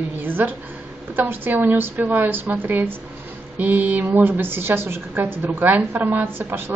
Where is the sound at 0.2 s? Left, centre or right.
Right.